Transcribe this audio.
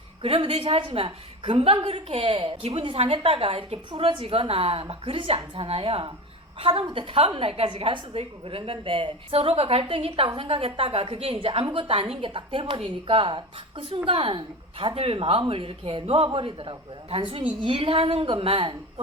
그러면 되지. 하지만 금방 그렇게 기분이 상했다가 이렇게 풀어지거나 막 그러지 않잖아요. 하다못해 다음 날까지 갈 수도 있고 그런 건데, 서로가 갈등이 있다고 생각했다가 그게 이제 아무것도 아닌 게 딱 돼버리니까 딱 그 순간 다들 마음을 이렇게 놓아버리더라고요. 단순히 일하는 것만.